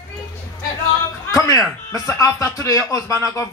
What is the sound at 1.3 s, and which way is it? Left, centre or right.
Speech, left.